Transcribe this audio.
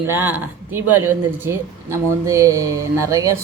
தீபாவளி வந்துடுச்சு. நம்ம வந்து நிறைய.